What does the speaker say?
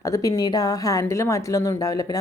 അത് പിന്നീട് ആ ഹാൻഡിൽ മാറ്റലൊന്നും ഉണ്ടാവില്ല. പിന്നെ.